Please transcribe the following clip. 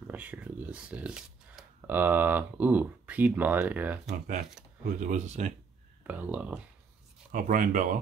I'm not sure who this is. Ooh, Piedmont, yeah. Not bad. Who is it? What does it say? Bello. Oh, Brian Bello.